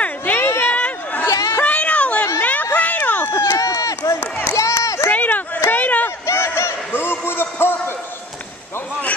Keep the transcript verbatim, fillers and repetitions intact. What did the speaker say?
There you go. Yes. Cradle him. Now cradle. Yes. Yes. Cradle, cradle. Move with a purpose. Don't